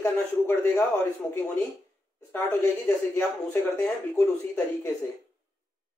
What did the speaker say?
करना शुरू कर देगा और स्मोकिंग होनी स्टार्ट हो जाएगी, जैसे कि आप मुंह से करते हैं बिल्कुल उसी तरीके से।